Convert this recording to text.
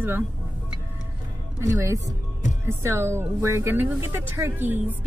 Well. Anyways, so we're gonna go get the turkeys.